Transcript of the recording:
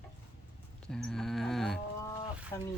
จ้า ทำนี้